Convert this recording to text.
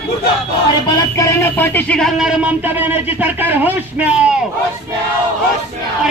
अरे, बलात्कारांना पाठीशी घालणार ममता बॅनर्जी सरकार, होश में आओ.